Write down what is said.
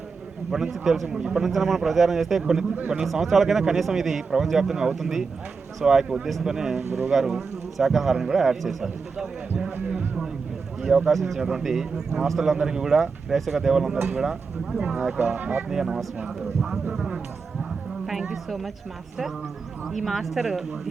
ఇప్పటి నుంచి తెలుసు, ఇప్పటి నుంచి మనం ప్రచారం చేస్తే కొన్ని కొన్ని సంవత్సరాలకైనా కనీసం ఇది ప్రపంచవ్యాప్తంగా అవుతుంది. సో ఆ యొక్క ఉద్దేశంతోనే గురువుగారు శాకాహారాన్ని కూడా యాడ్ చేశారు. ఈ అవకాశం ఇచ్చినటువంటి మాస్టర్లందరికీ కూడా, ప్రేక్షక దేవులందరికీ కూడా నా యొక్క ఆత్మీయ నమస్కారం. Thank you so much, master. ఈ మాస్టర్.